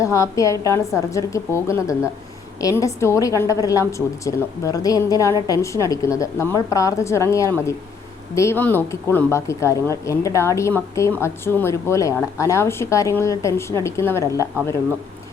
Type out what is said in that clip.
ഹാപ്പിയായിട്ടാണ് സർജറിക്ക് പോകുന്നതെന്ന് എന്റെ സ്റ്റോറി കണ്ടവരെല്ലാം ചോദിച്ചിരുന്നു. വെറുതെ എന്തിനാണ് ടെൻഷൻ അടിക്കുന്നത്? നമ്മൾ പ്രാർത്ഥിച്ചിറങ്ങിയാൽ മതി. ദൈവം നോക്കിക്കോളും ബാക്കി കാര്യങ്ങൾ. എന്റെ ഡാഡിയും അക്കയും അച്ചുവും ഒരുപോലെയാണ്. അനാവശ്യ കാര്യങ്ങളിൽ ടെൻഷൻ അടിക്കുന്നവരല്ല അവരൊന്നും.